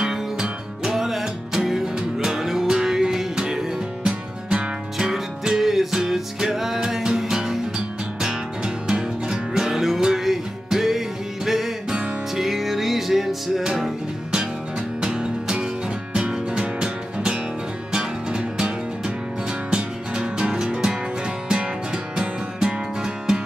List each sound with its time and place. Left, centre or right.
0.0 s music: centre
4.9 s music: centre
15.0 s music: centre